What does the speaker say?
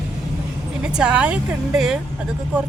പിന്നെ ചായയൊക്കെ ഉണ്ട്, അതൊക്കെ.